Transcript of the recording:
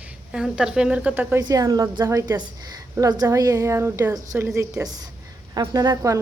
এখন তার প্রেমের কথা কইছি, এখন লজ্জা হইতেছে, লজ্জা হইয়ে এখন উঠে চলে যাইতেছে। আপনারা কোন?